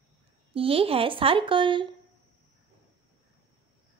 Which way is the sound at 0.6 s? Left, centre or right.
Right.